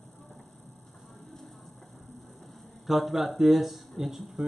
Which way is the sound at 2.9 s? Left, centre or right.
Centre.